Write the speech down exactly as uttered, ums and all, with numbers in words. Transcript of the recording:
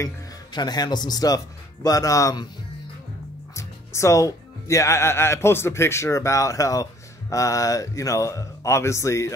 Trying to handle some stuff. But, um, so, yeah, I, I posted a picture about how, uh, you know, obviously,